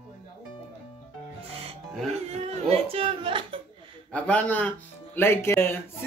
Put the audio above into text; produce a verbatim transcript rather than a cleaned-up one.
Eh? Oh, Umechoma. Hapana, like uh,